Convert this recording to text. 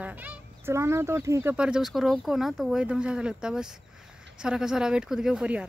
चलाना तो ठीक है, पर जब उसको रोको ना तो वो एकदम से ऐसा लगता है बस सारा का सारा वेट खुद के ऊपर ही आ रहा।